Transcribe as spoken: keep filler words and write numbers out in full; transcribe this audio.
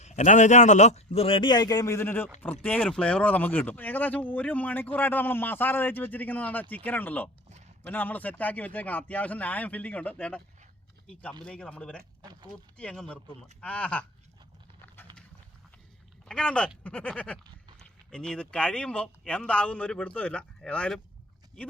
എന്നാന്ന് വെച്ചാണല്ലോ, ഇത് റെഡി ആയി കഴിയുമ്പോൾ ഇതിനൊരു പ്രത്യേക ഒരു ഫ്ലേവറോ നമുക്ക് കിട്ടും. ഏകദേശം ഒരു മണിക്കൂറായിട്ട് നമ്മൾ മസാല തേച്ച് വെച്ചിരിക്കുന്ന ചിക്കൻ ഉണ്ടല്ലോ, പിന്നെ നമ്മൾ സെറ്റാക്കി വെച്ചേക്കാം. അത്യാവശ്യം ന്യായം ഫില്ലിംഗ് ഉണ്ട്. വേണ്ട, ഈ കമ്പിലേക്ക് നമ്മളിവരെ കുത്തി അങ്ങ് നിർത്തുന്നു. ആഹാ, എങ്ങനെയുണ്ട്? ഇനി ഇത് കഴിയുമ്പോൾ എന്താകുന്നൊരു പിടുത്തമില്ല. ഏതായാലും. ഇത്.